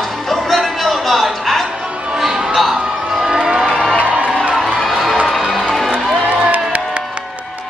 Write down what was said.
The Red and Yellow Knight, and the Green Knight.